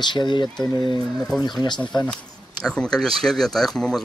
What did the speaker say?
Σχέδια για την επόμενη χρονιά στην Α1. Έχουμε κάποια σχέδια, τα έχουμε όμως.